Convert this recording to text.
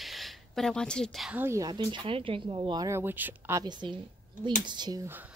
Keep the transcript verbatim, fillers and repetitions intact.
But I wanted to tell you, I've been trying to drink more water, which obviously leads to